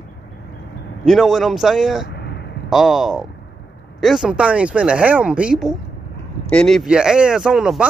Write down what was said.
You know what I'm saying? There's some things finna happen, people. And if your ass on the